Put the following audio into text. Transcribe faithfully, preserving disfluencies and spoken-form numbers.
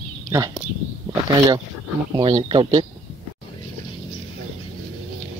Rồi, bỏ cá vô, móc mồi câu tiếp.